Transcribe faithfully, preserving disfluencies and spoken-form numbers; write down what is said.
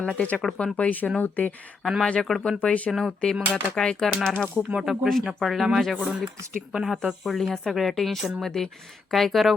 त्याच्याकडे पण पैसे नव्हते आणि माझ्याकडे पण पैसे नव्हते. मग आता काय करणार हा खूप मोठा प्रश्न पडला. माझ्याकडून लिपस्टिक पण हातात पडली. ह्या सगळ्या टेन्शनमध्ये काय करावं.